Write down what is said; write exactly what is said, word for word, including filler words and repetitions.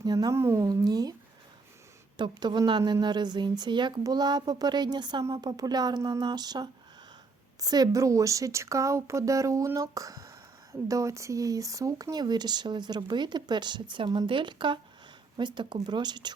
На молнії, тобто вона не на резинці, як була попередня, сама популярна наша. Це брошечка у подарунок до цієї сукні. Вирішили зробити. Перша ця моделька, ось таку брошечку.